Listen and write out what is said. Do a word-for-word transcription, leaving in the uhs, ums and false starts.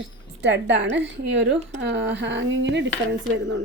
സ്റ്റഡാണ്. ഈ ഒരു ഹാങ്ങിങ്ങിന് ഡിഫറൻസ് വരുന്നുണ്ട്.